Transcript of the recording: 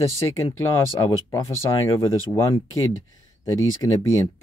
The second class, I was prophesying over this one kid that he's going to be in